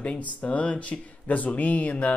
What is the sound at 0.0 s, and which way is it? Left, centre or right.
Speech, left.